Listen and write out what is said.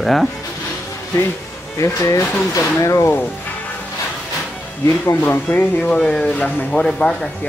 ¿Verdad? Sí, este es un ternero Gir con Brown Swiss, hijo de las mejores vacas que